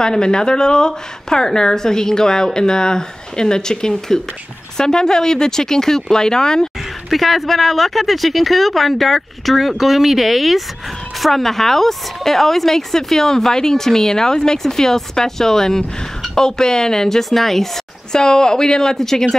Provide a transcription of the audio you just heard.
Find him another little partner so he can go out in the chicken coop. Sometimes I leave the chicken coop light on because when I look at the chicken coop on dark, gloomy days from the house, it always makes it feel inviting to me and it always makes it feel special and open and just nice. So we didn't let the chickens